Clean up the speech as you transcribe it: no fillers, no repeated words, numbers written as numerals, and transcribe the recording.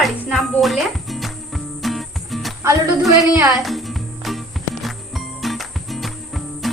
পারিস না বলে। আলুটা ধুয়ে নিয়ে আয়।